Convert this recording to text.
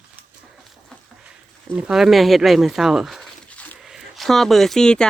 อันนี้พ่อกับแม่เฮ็ดไว้มื้อเช้า ห่อเบอร์ 4 จ้